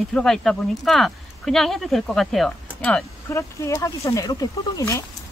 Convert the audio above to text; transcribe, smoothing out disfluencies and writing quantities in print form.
들어가 있다 보니까 그냥 해도 될 것 같아요. 야, 그렇게 하기 전에 이렇게 토동이네.